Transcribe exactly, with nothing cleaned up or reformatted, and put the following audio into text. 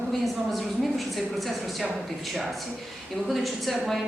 Повинні з вами зрозуміти, що цей процес розтягнутий в часі, і виходить, що це має.